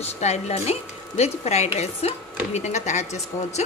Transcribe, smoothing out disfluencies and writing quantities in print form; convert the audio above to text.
స్టైల్లోని veg fried rice ఈ విధంగా తయారు చేసుకోవచ్చు.